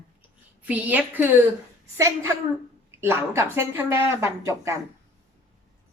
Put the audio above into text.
ฝีเย็บคือเส้นข้างหลังกับเส้นข้างหน้าบรรจบกัน